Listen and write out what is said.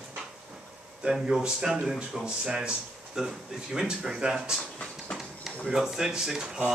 Then your standard integral says that if you integrate that, we've got 36 pi.